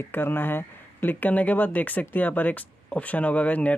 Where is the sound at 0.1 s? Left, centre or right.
Left.